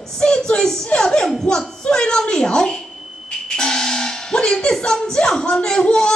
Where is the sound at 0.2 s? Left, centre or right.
Centre.